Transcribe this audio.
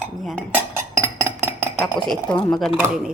Yan. Tapos ito, maganda rin.